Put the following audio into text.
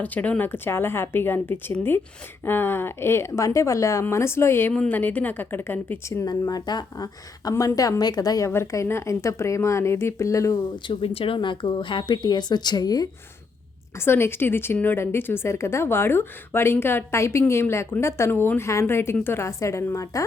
పరచడం నాకు చాలా హ్యాపీగా అనిపించింది. అంటే వాళ్ళ మనసులో ఏముందనేది నాకు అక్కడ కనిపించింది అనమాట. అమ్మంటే అమ్మే కదా, ఎవరికైనా ఎంత ప్రేమ అనేది పిల్లలు చూపించడం నాకు హ్యాపీ టీయర్స్ వచ్చాయి. సో నెక్స్ట్ ఇది చిన్నోడండి, చూశారు కదా, వాడు ఇంకా టైపింగ్ ఏం లేకుండా తను ఓన్ హ్యాండ్ రైటింగ్తో రాశాడనమాట.